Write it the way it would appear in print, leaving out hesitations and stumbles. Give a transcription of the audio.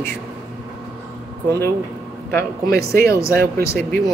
Quando eu comecei a usar, eu percebi uma